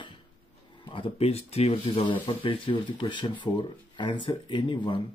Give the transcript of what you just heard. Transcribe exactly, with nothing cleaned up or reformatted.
आता पेज थ्रीवरती जाऊया आपण. Page थ्रीवरती question four, answer any one.